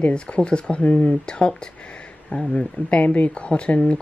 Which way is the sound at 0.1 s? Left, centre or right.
Left.